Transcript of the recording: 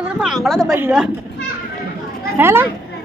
પણ આંગળા દબાઈ દીધા. હે લા.